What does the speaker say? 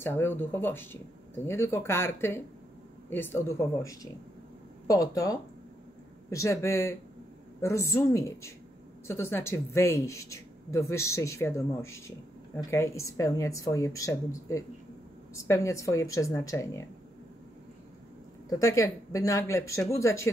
Całe o duchowości. To nie tylko karty, jest o duchowości. Po to, żeby rozumieć, co to znaczy wejść do wyższej świadomości, okay? I spełniać swoje przeznaczenie. To tak jakby nagle przebudzać się.